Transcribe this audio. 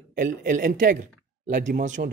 Elle intègre la dimension.